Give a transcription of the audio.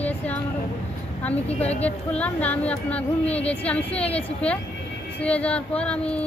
এসে আমি কি করে গেট খুললাম না, আমি আপনার ঘুমিয়ে গেছি, আমি শুয়ে গেছি। ফের শুয়ে যাওয়ার পর আমি